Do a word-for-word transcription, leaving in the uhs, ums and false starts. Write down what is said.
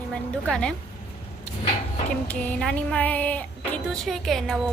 માની દુકાને, કેમ કે નાની માએ કીધું છે કે નવો.